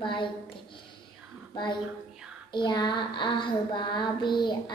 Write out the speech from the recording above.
ബൈത്തി യാ അഹ്ബാബി.